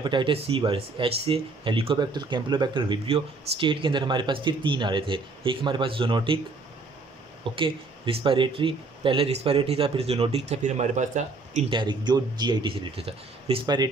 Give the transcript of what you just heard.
Hepatitis C virus, H से Helicobacter, Campylobacter, vibrio. State के अंदर हमारे पास फिर तीन आ रहे थे, एक हमारे पास zoonotic, okay, respiratory, पहले रिस्पायरेटरी था, फिर जोनोटिक था, फिर हमारे पास था इंटेरिक जो GIT से रिलेटेड था। रिस्पायरेटरी।